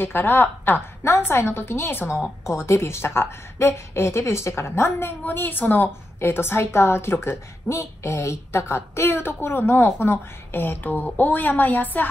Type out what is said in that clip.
から、何歳の時にこうデビューしたか。で、デビューしてから何年後に最多記録に、行ったかっていうところの、この、大山康